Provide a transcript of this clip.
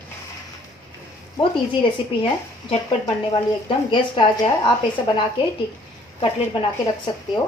बहुत easy recipe है, झटपट बनने वाली एकदम। गेस्ट आ जाए आप ऐसा बना के कटलेट बना के रख सकते हो।